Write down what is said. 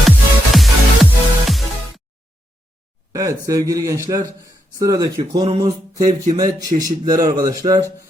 Evet sevgili gençler, sıradaki konumuz tepkime çeşitleri arkadaşlar.